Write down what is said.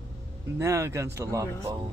Now comes the lava fall.